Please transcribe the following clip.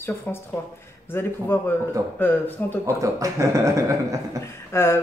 Sur France 3. Vous allez pouvoir... Octobre. 30 octobre. Octobre.